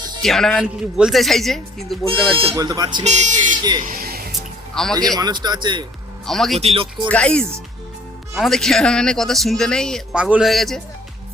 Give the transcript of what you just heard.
Cameraman কিছু বলতে চাইছে কিন্তু বলতে পারছে না। বলতে পারছি না। একে একে আমাকে এই যে মানুষটা আছে আমাকে অতি লক্ষ্য। গাইজ, আমাদের ক্যামেরাম্যানের কথা শুনতে নেই, পাগল হয়ে গেছে।